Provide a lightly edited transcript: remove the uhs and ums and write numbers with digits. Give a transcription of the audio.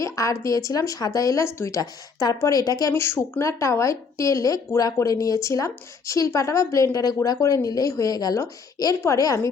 আর দিয়েছিলাম সাদা এলাচ 2টা। তারপর এটাকে আমি শুকনা টাওয়ায় টেলে গুঁড়া করে নিয়েছিলাম। শিলপাটা বা ব্লেন্ডারে গুঁড়া করে নিলেই হয়ে গেল। এরপরে আমি